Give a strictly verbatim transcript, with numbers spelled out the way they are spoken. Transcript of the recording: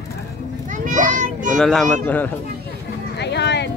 Manalamat, manalamat. Ayun.